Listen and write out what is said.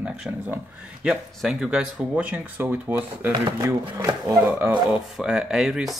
Connection is on. Yep, thank you guys for watching. So it was a review of Eiryss.